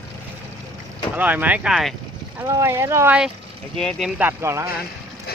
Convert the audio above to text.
อร่อยไหมไก่ อร่อย อร่อย เมื่อกี้ไอติมตัดก่อนแล้วกัน